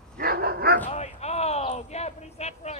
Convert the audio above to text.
Oh, yeah, but is that right?